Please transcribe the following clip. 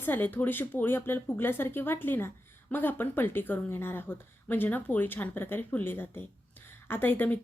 आले, थोडीशी पोळी आपल्याला फुगल्यासारखी वाटली ना, मग आपण पलटी करून घेणार आहोत. म्हणजे ना पोळी छान प्रकारे फुलली जाते. आता इथं मी